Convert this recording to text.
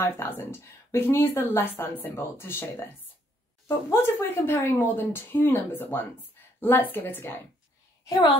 5,000. We can use the less than symbol to show this. But what if we're comparing more than two numbers at once? Let's give it a go. Here are